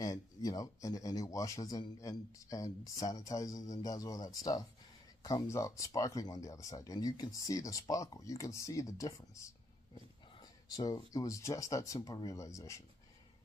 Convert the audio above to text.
And, you know, and it washes and sanitizes and does all that stuff, comes out sparkling on the other side. And you can see the sparkle. You can see the difference. Right? So it was just that simple realization.